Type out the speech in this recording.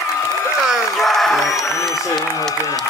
I'm going to say one more thing.